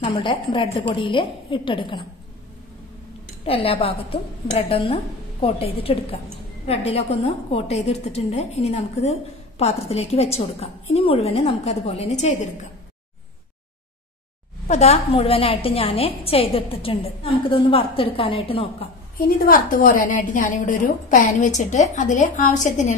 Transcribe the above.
നമ്മുടെ ബ്രെഡ് പൊടിയിൽ ഇട്ടെടുക്കണം. എല്ലാ ഭാഗത്തും ബ്രെഡൊന്ന് കോട്ട് ചെയ്തിട്ടെടുക്കാം. ബ്രെഡിലൊക്കെ ഒന്ന് കോട്ട് ചെയ്തെടുത്തിട്ടുണ്ട്. ഇനി നമുക്കിത് പാത്രത്തിലേക്ക് വെച്ച് കൊടുക്കാം. ഇനി മുഴുവനും നമുക്കതുപോലെ തന്നെ ചെയ്തെടുക്കാം. അപ്പോൾ അതാ മുഴുവനായിട്ട് ഞാൻ ചെയ്തെടുത്തിട്ടുണ്ട്. നമുക്കിതൊന്ന് വറുത്തെടുക്കാനായിട്ട് നോക്കാം. ഇനി ഇത് വറുത്ത് കോരാനായിട്ട് ഞാനിവിടെ ഒരു പാൻ വെച്ചിട്ട് അതിൽ ആവശ്യത്തിന്